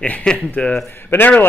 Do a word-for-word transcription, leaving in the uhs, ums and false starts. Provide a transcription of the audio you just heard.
And uh, but nevertheless.